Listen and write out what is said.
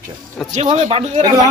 যেভাবে বাডুদের।